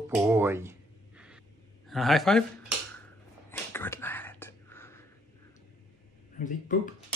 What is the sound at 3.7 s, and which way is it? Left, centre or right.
Whispering, centre.